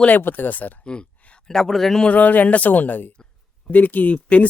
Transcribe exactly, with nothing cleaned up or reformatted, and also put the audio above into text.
Cool అయిపోతుంది కదా sir. ఉమ్. అంటే అప్పుడు రెండు మూడు రోజులు ఎండ సుగా ఉండదు. దీనికి పెన్.